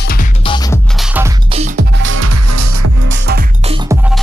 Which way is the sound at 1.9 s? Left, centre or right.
Right.